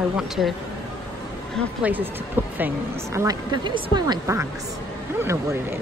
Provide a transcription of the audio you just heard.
I want to have places to put things. I think this is why I like bags. I don't know what it is.